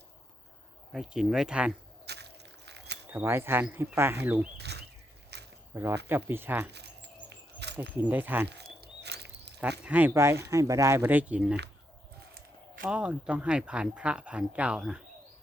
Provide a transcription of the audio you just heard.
ไว้กิ๋นไว้ทาน ถวายทานหื้อป้าหื้อลุง ตลอดเจ้าปีชา ได้กิ๋นได้ทาน ตัดให้ไป ให้บ่ได้ บ่ได้กิ๋นนะ อ๋อ ต้องให้ผ่านพระผ่านเจ้านะ